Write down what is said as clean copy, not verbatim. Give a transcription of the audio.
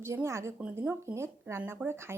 আমি আগে কোনোদিনও কিনে রান্না করে খাই।